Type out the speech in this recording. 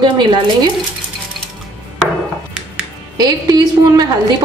हम हिला लेंगे। 1 टीस्पून मैं हल्दी